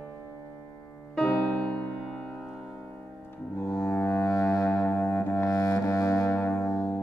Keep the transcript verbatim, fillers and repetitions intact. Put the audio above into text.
(no speech)